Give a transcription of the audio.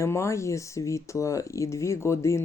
Немає світла і 2 години.